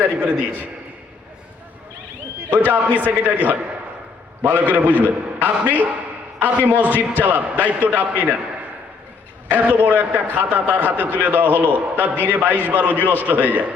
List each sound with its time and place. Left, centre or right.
0.0 s a man's voice: centre
3.0 s a man's voice: right
6.9 s a man's voice: left
7.3 s a man's voice: right
9.5 s a man's voice: right